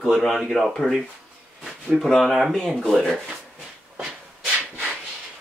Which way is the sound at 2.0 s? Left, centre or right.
Centre.